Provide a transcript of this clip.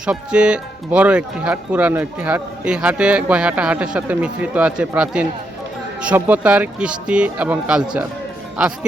সবচেয়ে বড় একটি হাট, পুরানো একটি হাট। এই হাটে গয়হাটা হাটের সাথে মিশ্রিত আছে প্রাচীন সভ্যতার কৃষ্টি এবং কালচার। আজকে।